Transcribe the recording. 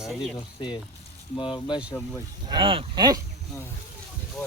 હજી તો છે. બસ બસ. હા, હે? હા.